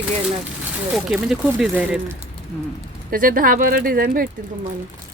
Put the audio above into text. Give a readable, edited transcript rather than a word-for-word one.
येणार. ओके, म्हणजे खूप डिझाईन आहेत. त्याच्यात 10-12 डिझाईन भेटतील तुम्हाला.